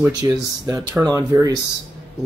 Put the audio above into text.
Switches that turn on various